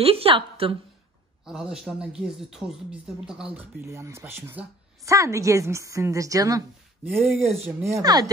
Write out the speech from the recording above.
Keyif yaptım. Arkadaşlarla gezdi tozdu, biz de burada kaldık böyle yalnız başımıza. Sen de gezmişsindir canım. Nereye gezeceğim, ne yapacağım? Hadi.